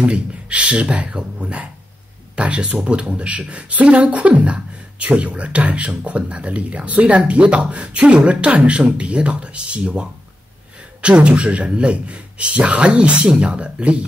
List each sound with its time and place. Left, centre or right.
0.1 s speech: right